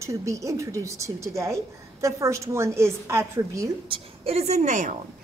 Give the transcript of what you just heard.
To be introduced to today. The first one is attribute. It is a noun.